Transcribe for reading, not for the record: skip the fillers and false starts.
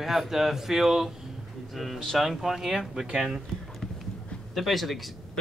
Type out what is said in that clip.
We have the few selling point here. We can the basically.